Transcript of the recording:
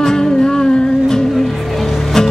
Life.